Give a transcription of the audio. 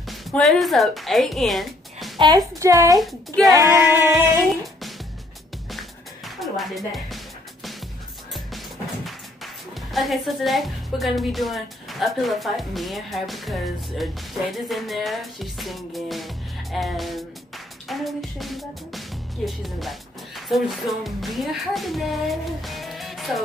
What is up, AN SJ Gang? I don't know why I did that. Okay, so today we're gonna be doing a pillow fight, me and her, because Jade is in there, she's singing, and I know she's in the bathroom. Yeah, she's in the bathroom. So we're just gonna be and her today. So